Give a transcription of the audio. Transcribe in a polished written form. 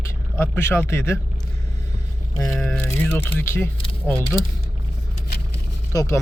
66 idi. 132 oldu. Toplam.